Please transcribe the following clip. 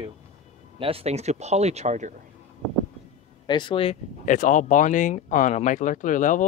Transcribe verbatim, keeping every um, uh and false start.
That's thanks to Polycharger. Basically, it's all bonding on a molecular level.